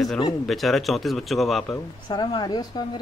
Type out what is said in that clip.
बेचारा 34 बच्चों का बाप है वो। शर्म आ रही है उसको।